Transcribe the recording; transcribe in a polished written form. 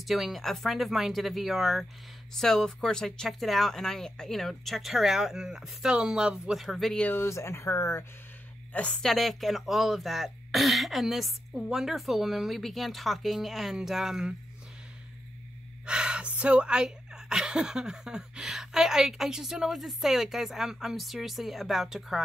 Doing, a friend of mine did a VR, so of course I checked it out, and I, you know, checked her out and fell in love with her videos and her aesthetic and all of that. And this wonderful woman, we began talking, and so I just don't know what to say. Like, guys, I'm seriously about to cry.